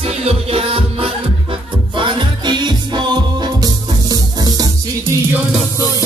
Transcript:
Lo llaman fanatismo. Si yo no soy.